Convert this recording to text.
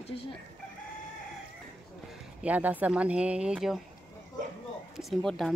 ये आधा सामान है, ये जो इसमें बहुत।